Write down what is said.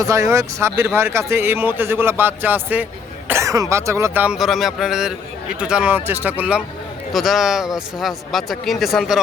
যাই হোক, সাব্বির ভাইয়ের কাছে এই মুহূর্তে যেগুলো বাচ্চা আছে, বাচ্চাগুলোর দাম দর আমি আপনাদের একটু জানানোর চেষ্টা করলাম। তো যারা বাচ্চা কিনতে চান তারা।